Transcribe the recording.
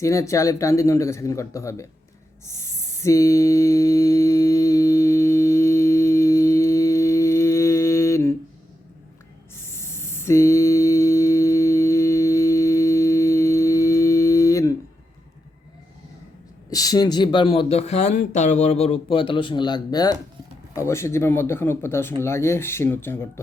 সিনের চার আলিফ টান দিয়ে নুনটাকে সাকিন করতে হবে। Scene, scene. শিন জিহ্বার মধ্যখান তার বরাবর উপর তালুর সঙ্গে লাগবে। অবশ্যই জিহ্বার মধ্যখান উপর তার সঙ্গে লাগিয়ে শিন উচ্চারণ করতে।